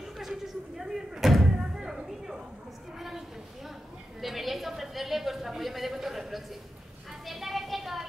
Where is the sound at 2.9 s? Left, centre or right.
Centre.